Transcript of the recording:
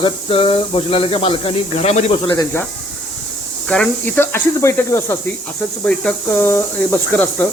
भगत भोजनालयाच्या मालकांनी घरामध्ये बसवलं त्यांच्या, कारण इथं अशीच बैठक व्यवस्था असती, असंच बैठक हे बसकर असतं.